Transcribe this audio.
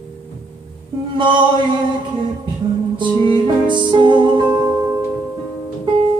너에게 편지를 써.